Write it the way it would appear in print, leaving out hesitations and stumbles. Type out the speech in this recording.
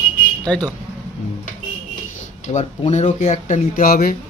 তাই তো? এবার 15কে একটা নিতে হবে।